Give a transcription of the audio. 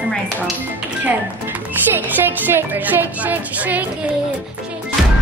Some rice balls. Okay. Shake, shake, shake, shake, shake, shake it. Shake.